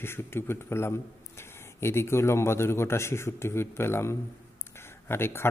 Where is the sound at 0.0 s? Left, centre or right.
Left.